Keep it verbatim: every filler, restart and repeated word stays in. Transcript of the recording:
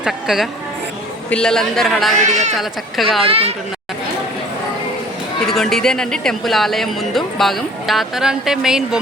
చక్కగా పిల్లలందరూ హడావిడిగా చాలా చక్కగా ఆడుకుంటున్నారు. ఇదిగోండి, ఇదేనండి టెంపుల్ ఆలయం ముందు భాగం. జాతర అంటే మెయిన్.